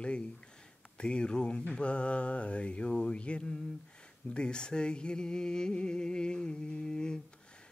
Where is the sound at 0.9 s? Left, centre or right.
Centre.